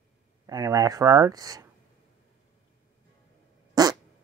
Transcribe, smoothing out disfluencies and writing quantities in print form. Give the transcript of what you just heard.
Any last words?